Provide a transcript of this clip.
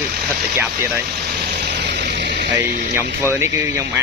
ហិតទៅចាប់ទៀតហើយ។ ហើយខ្ញុំធ្វើនេះគឺខ្ញុំ